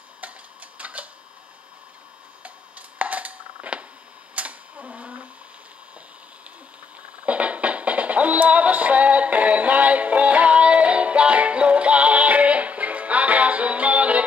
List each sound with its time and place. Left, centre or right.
0.2 s tick-tock: right
3.0 s a sound: right
7.2 s music: right